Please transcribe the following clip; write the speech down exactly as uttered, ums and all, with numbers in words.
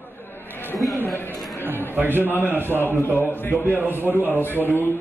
Uvidíme. Takže máme našlápnuto. V době rozvodu a rozchodu.